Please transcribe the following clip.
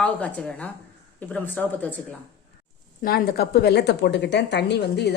பாவு காய்ச்ச வேணாம். இப்போ நம்ம ஸ்டவ் பற்ற வச்சுக்கலாம். நான் இந்த கப்பு வெல்லத்தை போட்டுக்கிட்டேன். தண்ணி வந்து இதை.